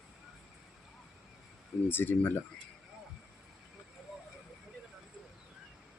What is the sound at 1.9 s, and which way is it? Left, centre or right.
Speech, left.